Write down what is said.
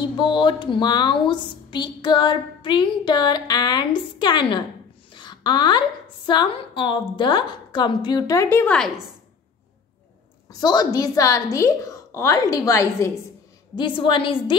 Keyboard, mouse, speaker, printer and scanner are some of the computer device. So these are the all devices. This one is the